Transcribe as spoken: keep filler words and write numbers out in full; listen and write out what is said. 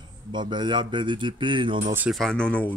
Vabbè, gli alberi di pino non si fanno nulla.